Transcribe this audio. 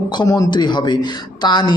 মুখ্যমন্ত্রী হবে তা নিয়ে।